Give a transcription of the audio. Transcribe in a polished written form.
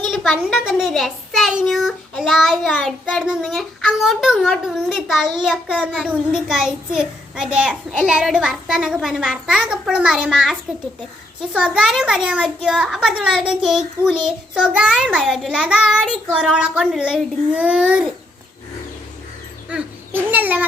പണ്ടൊക്കെ എന്ത് രസമായിരുന്നു. എല്ലാവരും അടുത്തടുത്ത് നിന്നിങ്ങനെ അങ്ങോട്ടും ഇങ്ങോട്ടും ഉന്തി തള്ളിയൊക്കെ എന്നിട്ട് ഉന്തി കഴിച്ച് മറ്റേ എല്ലാവരോടും വർത്താനൊക്കെ പറഞ്ഞു. വർത്താനൊക്കെ എപ്പോഴും പറയാം മാസ്ക് ഇട്ടിട്ട്. പക്ഷെ സ്വകാര്യം പറയാൻ പറ്റുമോ? അപ്പുറത്തുള്ളവർക്ക് കേൾക്കൂലേ? സ്വകാര്യം പറയാൻ പറ്റൂല. അതാണ് ഈ കൊറോണ കൊണ്ടുള്ള ഇടുങ്ങേറ്. ആ പിന്നല്ലേ.